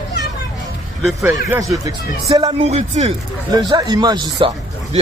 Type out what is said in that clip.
Le feuille, viens, je t'explique. C'est la nourriture. Les gens, ils mangent ça.